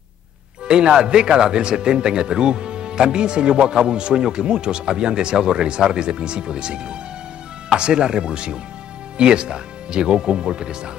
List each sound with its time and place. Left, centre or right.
0.7 s speech: right